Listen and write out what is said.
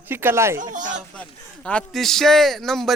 ही कला आहे. अतिशय नंबर.